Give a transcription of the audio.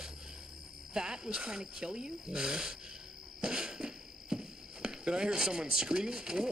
That was trying to kill you? Did I hear someone screaming?